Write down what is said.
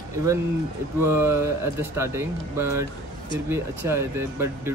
Even it were at the starting, but फिर भी अच्छा आए थे, but.